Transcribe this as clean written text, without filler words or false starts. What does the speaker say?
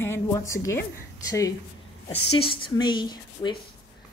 Hand once again to assist me with.